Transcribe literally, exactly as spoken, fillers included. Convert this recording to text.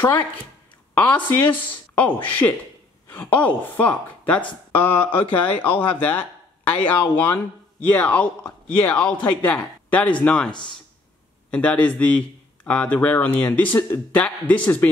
Trike, Arceus. Oh, shit. Oh, fuck. That's, uh, okay, I'll have that. A R one. Yeah, I'll, yeah, I'll take that. That is nice. And that is the, uh, the rare on the end. This is, that, this has been